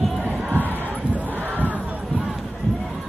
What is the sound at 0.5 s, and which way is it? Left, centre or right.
Battle cry, right.